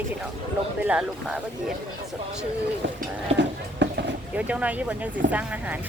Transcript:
พี่น้องลมเวลาลมมาก็เย็นสดชื่นมาก เดี๋ยวจังหน่อยยี่บนยังสิสั่งอาหาร